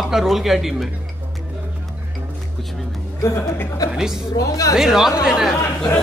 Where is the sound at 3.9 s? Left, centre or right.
Centre.